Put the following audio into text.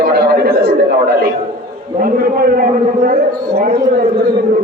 వారి జత సిద్ధంగా ఉండాలి. 100 రూపాయలు.